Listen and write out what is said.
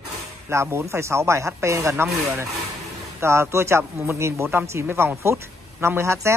Là 4,67 HP, gần 5 ngựa này. Tua chậm 1490 vòng một phút, 50 Hz.